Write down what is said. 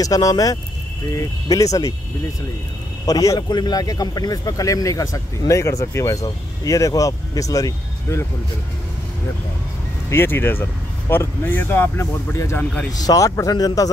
इसका नाम है बिलिसली। बिलिसली। और ये मतलब कुल मिला के कंपनी में इस पर क्लेम नहीं कर सकती। नहीं कर सकती है भाई साहब। ये देखो आप बिसलेरी। बिल्कुल बिल्कुल, ये चीज़ है सर। और नहीं, ये तो आपने बहुत बढ़िया जानकारी। 60% जनता।